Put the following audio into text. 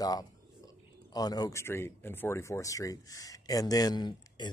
Stop on Oak Street and 44th Street. And then